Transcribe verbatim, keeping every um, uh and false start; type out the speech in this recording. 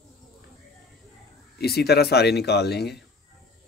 इसी तरह सारे निकाल लेंगे।